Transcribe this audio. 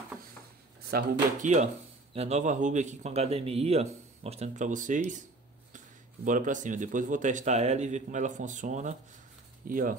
Essa Ruby aqui, ó, é a nova Ruby aqui com HDMI, ó, mostrando pra vocês. Bora pra cima. Depois vou testar ela e ver como ela funciona. E ó,